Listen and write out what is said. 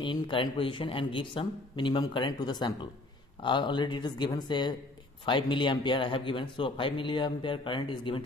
In current position and give some minimum current to the sample. Already it is given, say 5 milliampere I have given. So 5 milliampere current is given.